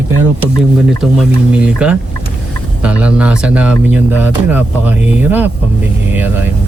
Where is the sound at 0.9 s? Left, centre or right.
Centre.